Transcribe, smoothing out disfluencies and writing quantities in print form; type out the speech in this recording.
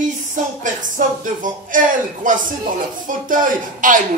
800 personnes devant elle, coincées dans leur fauteuil. Ah, elle nous